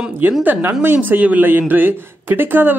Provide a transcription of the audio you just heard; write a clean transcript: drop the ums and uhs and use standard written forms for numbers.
எந்த நன்மையும் செய்யவில்லை என்று கிடைக்காத.